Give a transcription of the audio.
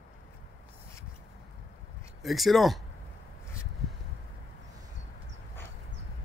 Excellent.